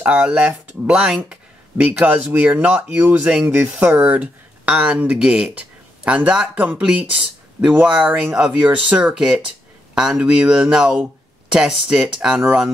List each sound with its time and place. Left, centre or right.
0.0 s speech: centre
8.2 s speech: centre
8.6 s speech: right